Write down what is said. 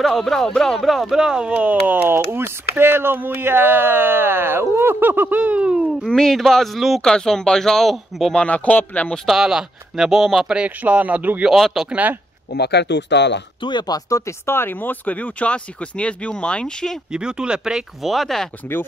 Bravo, bravo, bravo, bravo, bravo! Uspelo mu je! Uhuhu. Midva z Lukasom pa žal bova na kopnem ostala, ne bova prek šla na drugi otok, ne? Bova kar tu ostala. Tu je pa toti stari most, ko je bil včasih, ko sem jaz bil manjši, je bil tule prek vode. Ko sem bil